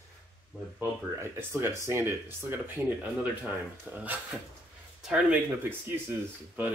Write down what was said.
My bumper, I still gotta sand it. I still gotta paint it another time. Tired of making up excuses, but